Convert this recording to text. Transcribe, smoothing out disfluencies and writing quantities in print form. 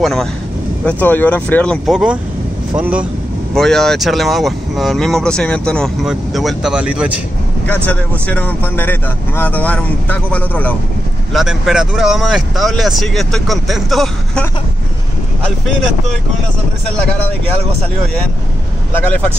Bueno, más. Esto va a ayudar a enfriarlo un poco. Fondo. Voy a echarle más agua. El mismo procedimiento no. Voy de vuelta para Litueche. Cáchate, pusieron pandereta. Me voy a tomar un taco para el otro lado. La temperatura va más estable, así que estoy contento. Al fin estoy con una sonrisa en la cara de que algo salió bien. La calefacción.